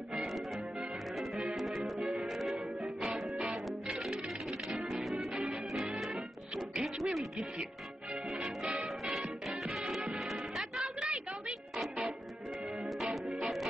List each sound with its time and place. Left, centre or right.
0.1 s music: centre
1.6 s music: centre
2.0 s music: centre
2.2 s music: centre
2.8 s music: centre
6.1 s music: centre
8.4 s music: centre
9.1 s music: centre
11.0 s a sound: centre
12.8 s music: centre